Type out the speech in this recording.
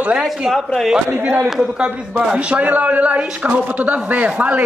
Black. Lá pra ele. Olha ele vindo ali todo cabisbaixo. Ixi, olha lá, ixi, com a roupa toda velha. Falei.